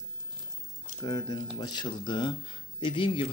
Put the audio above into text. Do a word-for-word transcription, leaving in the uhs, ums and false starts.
Gördüğünüz gibi açıldı. Dediğim gibi.